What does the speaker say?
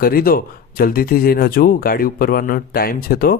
કરી દો જલ્દીથી જઈને, હજુ ગાડી ઉપરવાનો ટાઈમ છે તો.